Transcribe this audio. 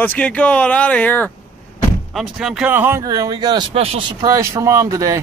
Let's get going out of here. I'm kind of hungry, and we got a special surprise for Mom today.